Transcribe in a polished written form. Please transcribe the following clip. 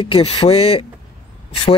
Que fue.